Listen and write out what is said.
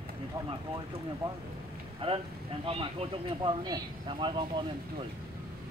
ខ្ញុំថតមកគោជុំនេះបងអរិនខ្ញុំថតមកគោជុំនេះបងនេះតាមឲ្យបងប្អូននេះជួយ។